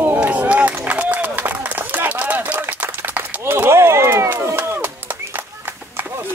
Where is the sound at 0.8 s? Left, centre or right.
Centre.